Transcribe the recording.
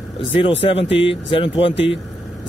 070, 020,